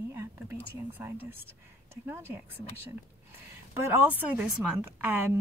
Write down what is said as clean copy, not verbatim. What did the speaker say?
At the BT Young Scientist Technology Exhibition. But also this month,